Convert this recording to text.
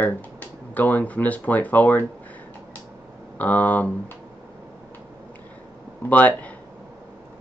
Going from this point forward. But.